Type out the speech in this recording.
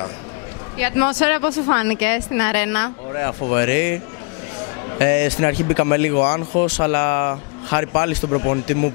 Η ατμόσφαιρα πώς σου φάνηκε στην αρένα; Ωραία, φοβερή. Στην αρχή μπήκα με λίγο άγχος, αλλά χάρη πάλι στον προπονητή μου.